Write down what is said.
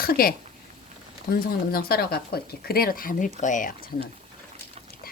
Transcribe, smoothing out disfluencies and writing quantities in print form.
크게 덤성덤성 썰어 갖고 이렇게 그대로 다 넣을 거예요. 저는.